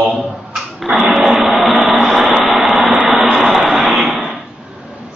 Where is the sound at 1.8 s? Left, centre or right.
Centre.